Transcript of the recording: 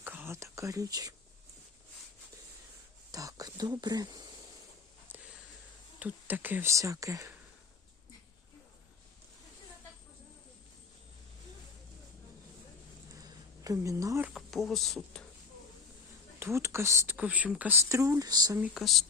Така річ. Так, добре. Тут таке всяке. Люмінарк, посуд. Тут, в общем, кастрюль, самі кастрюлі.